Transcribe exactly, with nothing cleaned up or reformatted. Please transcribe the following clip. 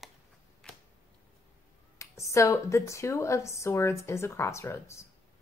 So the Two of Swords is a crossroads.